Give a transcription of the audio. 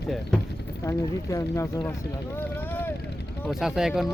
তাহলে দিতে নজর আছে। ও চাচা এখন।